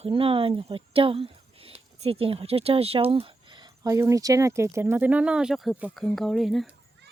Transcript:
Qhwv noj nyuam qhuav cog, txi ces nyuam qhuav cog cog zaub. Ho zoo li tsev no ces cov no twb noj noj zaub qhwv pom khwv nkaus li na.